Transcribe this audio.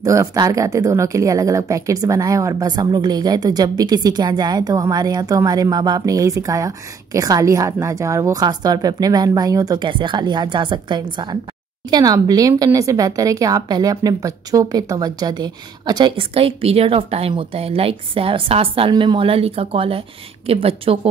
दो अफ्तार कराते दोनों के लिए अलग अलग पैकेट्स बनाए और बस हम लोग ले गए। तो जब भी किसी के यहाँ जाएँ तो हमारे यहाँ तो हमारे माँ बाप ने यही सिखाया कि खाली हाथ ना जाए, और वो ख़ास तौर पे अपने बहन भाई हो तो कैसे खाली हाथ जा सकता है इंसान, ठीक है ना। ब्लेम करने से बेहतर है कि आप पहले अपने बच्चों पे तवज्जो दें। अच्छा, इसका एक period of time होता है, लाइक 7 साल में मौला अली का कौल है कि बच्चों को।